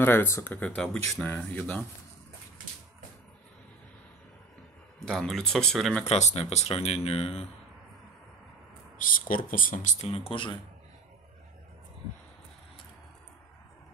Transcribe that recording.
Нравится какая-то обычная еда. Да, но лицо все время красное по сравнению с корпусом, стальной кожей.